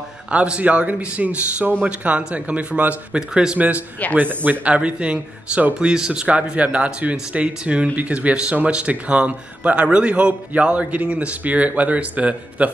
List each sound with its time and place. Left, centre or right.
0.3 s speech: centre